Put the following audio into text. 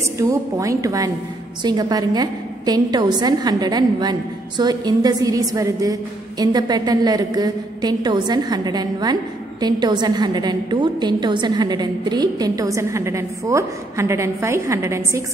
2.1. So இங்கே பாருங்கள், 10,101. So எந்த சீரீஸ் வருது, எந்த பேட்டர்னில் இருக்குது? 10,101, 10,102, 10,103, 10,104, 105, 106.